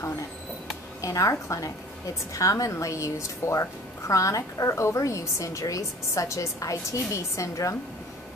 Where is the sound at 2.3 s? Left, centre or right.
Left.